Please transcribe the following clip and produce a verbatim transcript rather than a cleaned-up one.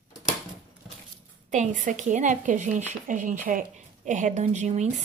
Tem isso aqui, né? Porque a gente, a gente é, é redondinho em